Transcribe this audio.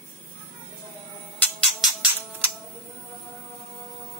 (no speech)